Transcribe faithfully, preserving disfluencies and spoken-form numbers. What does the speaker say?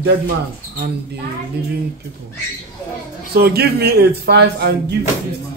Dead man and the living people. So give me eighty-five and give fifty.